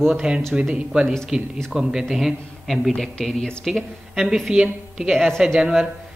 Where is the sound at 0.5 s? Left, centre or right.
Centre.